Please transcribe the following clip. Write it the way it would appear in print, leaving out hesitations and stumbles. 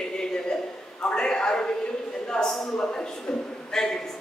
കഴിഞ്ഞ് കഴിഞ്ഞാൽ അവിടെ ആരോടെങ്കിലും എന്താ അസുഖം എന്ന് പറഞ്ഞാൽ ഷുഗർ, ഡയബറ്റീസ്.